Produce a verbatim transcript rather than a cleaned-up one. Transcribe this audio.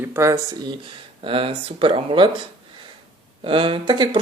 P S i e, Super AMOLED. E, tak jak